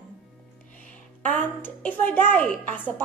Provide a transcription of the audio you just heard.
And if I die as a